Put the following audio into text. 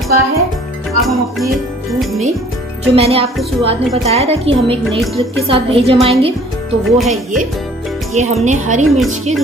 है। अब हम अपने दूध में, जो मैंने आपको शुरुआत में बताया था कि हम एक नई ट्रिक के साथ दही जमाएंगे, तो वो है ये हमने हरी मिर्च के।